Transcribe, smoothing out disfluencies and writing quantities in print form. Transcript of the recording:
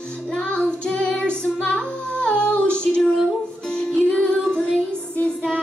Loved her somehow, she drove you places.